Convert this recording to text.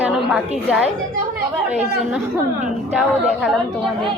যেন বাকি যায়, তো এই জন্য বিলটাও দেখালাম তোমাদের।